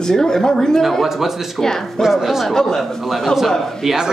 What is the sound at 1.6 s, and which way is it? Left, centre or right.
Speech, centre.